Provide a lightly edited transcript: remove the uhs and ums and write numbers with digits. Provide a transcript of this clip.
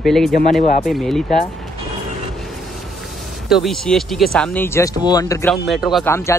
पहले के जमाने में वहाँ पे मेली था। तो अभी CST के सामने ही जस्ट वो अंडरग्राउंड मेट्रो का काम चालू।